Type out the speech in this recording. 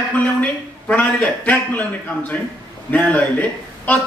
ल्याउने, प्रणालीलाई ट्र्याकमा ल्याउने काम चाहिँ न्यायालयले।